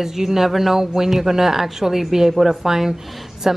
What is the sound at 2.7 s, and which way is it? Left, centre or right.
Speech, centre.